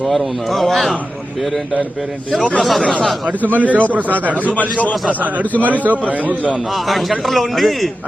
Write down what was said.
వారం ఉన్నాడు. పేరేంటి ఆయన పేరేంటి? అడుసుమల్లి శివప్రసాద్. అడుసుమల్లి శివప్రసాద్. ఆయన ఇంట్లో ఉన్నాడు. షెల్టర్ లో ఉండి.